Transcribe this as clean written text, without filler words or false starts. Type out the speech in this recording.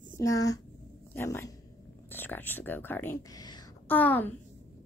Nah, never mind. Scratch the go-karting.